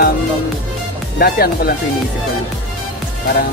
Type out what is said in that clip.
Dati ano ko lang ito, iniisip ko lang. Parang